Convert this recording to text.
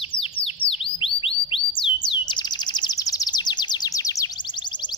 (no speech)